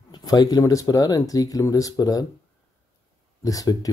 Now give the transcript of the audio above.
5 km per hour and 3 km per hour respectively.